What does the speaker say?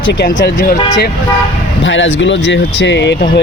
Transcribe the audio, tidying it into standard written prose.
Cancer যে হচ্ছে ভাইরাসগুলো যে হচ্ছে এটা হয়ে।